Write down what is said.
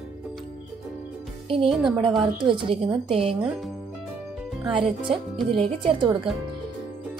ഇനി നമ്മുടെ വറുത്ത് വെച്ചിരിക്കുന്ന തേങ്ങ അരച്ച് ഇതിലേക്ക് ചേർത്ത് കൊടുക്കാം.